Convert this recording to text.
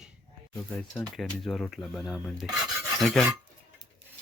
તો ગાઈસ, છે ને કેની જો રોટલા બનાવવા માંડી. નહીં કેની?